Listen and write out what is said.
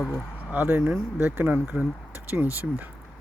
아래는 매끈한 그런 특징이 있습니다.